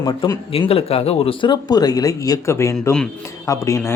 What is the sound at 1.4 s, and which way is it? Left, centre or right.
Speech, left.